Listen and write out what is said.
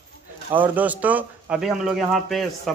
और दोस्तों अभी हम लोग यहाँ पे।